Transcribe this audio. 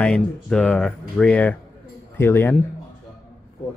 The rear pillion.